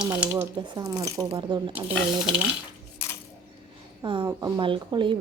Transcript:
ಮಲಗೋ ಅಭ್ಯಾಸ ಮಾಡ್ಕೋಬಾರ್ದು, ಅದು ಒಳ್ಳೆಯದಲ್ಲ. ಮಲ್ಕೊಳ್ಳಿ.